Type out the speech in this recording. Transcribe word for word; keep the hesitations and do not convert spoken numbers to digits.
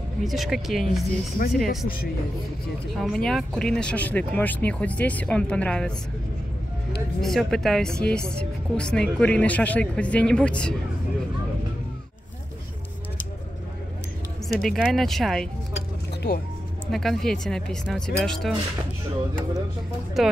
Видишь, какие они здесь? Интересно. А у меня куриный шашлык. Может, мне хоть здесь он понравится. Все пытаюсь есть вкусный куриный шашлык хоть где-нибудь. Забегай на чай. Кто? На конфете написано. У тебя что?